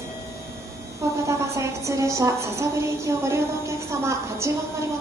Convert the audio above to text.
福岡高崎普通列車篠栗行きをご利用のお客様、8番乗り場。